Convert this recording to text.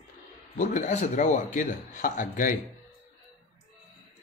برج الأسد روق كده، حقك جاي.